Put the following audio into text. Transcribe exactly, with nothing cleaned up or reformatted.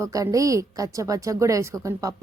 వేసుకోకండి, కచ్చపచ్చగా కూడా వేసుకోకండి. పప్పు.